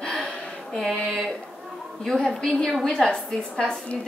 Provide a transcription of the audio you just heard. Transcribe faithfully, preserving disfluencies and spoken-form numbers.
Uh, you have been here with us these past few.